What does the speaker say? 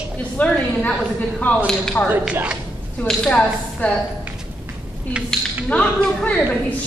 Just learning, and that was a good call on your part. Good job. To assess that he's not real clear, but he's